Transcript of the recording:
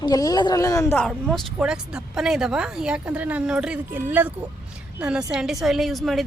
ಎಲ್ಲದರಲ್ಲೂ ನಂದು ಆಲ್ಮೋಸ್ಟ್ ಕೋಡೆಕ್ಸ್ ದಪ್ಪನೇ ಇದಾವೆ. ಯಾಕಂದರೆ ನಾನು ನೋಡ್ರಿ, ಇದಕ್ಕೆ ಎಲ್ಲದಕ್ಕೂ ನಾನು ಸ್ಯಾಂಡಿ ಸಾಯಿಲೇ ಯೂಸ್ ಮಾಡಿದ್ದೆ.